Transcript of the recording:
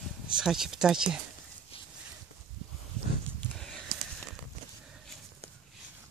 Schatje patatje.